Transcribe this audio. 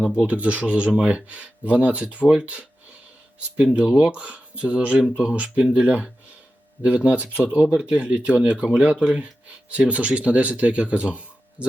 На болтик за що зажимає 12 вольт. Spindle lock, це зажим того шпінделя. 19500 обертів, літіонні акумулятори, 76 на 10, як я казав.